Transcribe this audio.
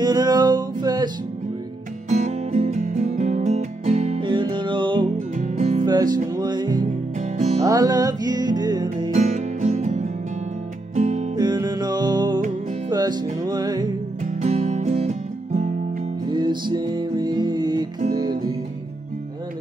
In an old-fashioned way, in an old-fashioned way, I love you dearly. In an old-fashioned way, you see me clearly. And